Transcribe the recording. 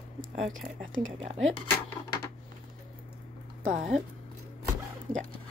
Okay, I think I got it. But, yeah.